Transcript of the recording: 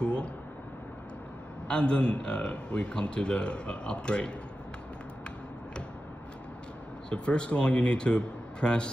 Tool, and then we come to the upgrade. So first one, you need to press